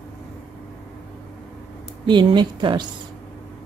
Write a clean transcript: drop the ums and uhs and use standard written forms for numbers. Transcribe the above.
Bir ilmek ters.